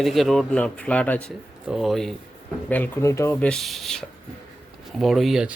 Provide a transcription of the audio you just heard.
এদিকে রোড না, ফ্ল্যাট আছে। তো ওই ব্যালকনিটাও বেশ বড়ই আছে।